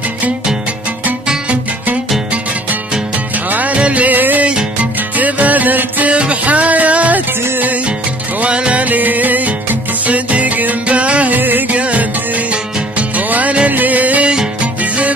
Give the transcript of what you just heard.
أنا اللي تبذلت بحياتي ولا لي صديق باهي قدي، وأنا اللي.